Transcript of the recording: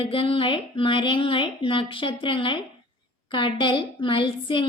മൃഗങ്ങൾ, മരങ്ങൾ, നക്ഷത്രങ്ങൾ, കടൽ, മത്സ്യങ്ങൾ.